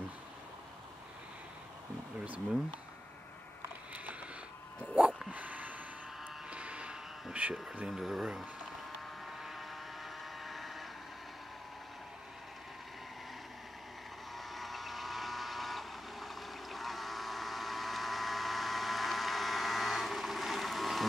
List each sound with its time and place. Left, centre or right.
3.9 s a sound: right
5.3 s a sound: right
7.4 s speech: right
7.9 s speech: centre
9.2 s vehicle: centre
14.3 s vehicle: centre